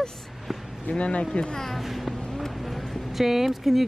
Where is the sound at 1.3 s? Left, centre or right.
Left.